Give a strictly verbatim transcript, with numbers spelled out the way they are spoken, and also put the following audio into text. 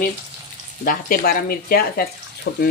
दहा ते बारा मिरच्या अशा छोट.